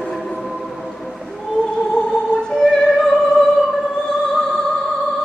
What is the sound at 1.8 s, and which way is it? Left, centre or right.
Opera, centre.